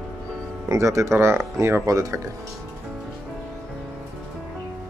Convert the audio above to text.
যাতে তারা নিরাপদে থাকে।